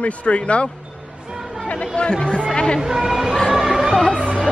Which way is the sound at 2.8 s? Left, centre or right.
Centre.